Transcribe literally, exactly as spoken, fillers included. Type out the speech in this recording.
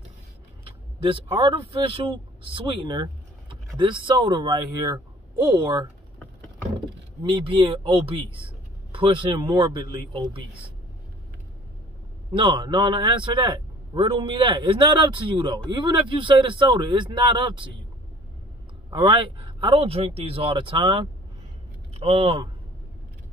This artificial sweetener, this soda right here, or me being obese, pushing morbidly obese? No, no, no, answer that. Riddle me that. It's not up to you, though. Even if you say the soda, it's not up to you. All right? I don't drink these all the time. Um,